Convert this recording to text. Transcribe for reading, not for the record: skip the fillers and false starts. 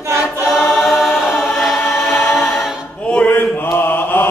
Katoa. Ko e